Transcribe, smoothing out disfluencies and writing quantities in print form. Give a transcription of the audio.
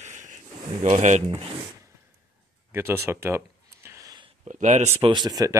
Let me go ahead and get those hooked up. But that is supposed to fit